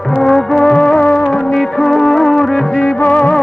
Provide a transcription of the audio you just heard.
ওগো নিঠুর জীবন।